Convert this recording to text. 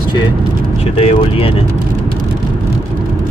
Ce de eoliene.